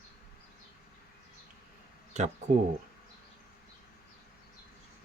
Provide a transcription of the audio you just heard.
จับคู่